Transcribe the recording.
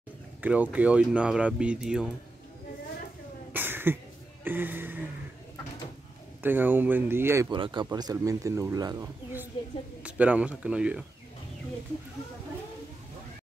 Creo que hoy no habrá vídeo. Tengan un buen día y por acá parcialmente nublado. Esperamos a que no llueva.